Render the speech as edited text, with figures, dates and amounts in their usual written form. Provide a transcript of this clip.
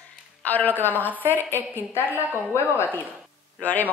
Ahora lo que vamos a hacer es pintarla con huevo batido. Lo haremos.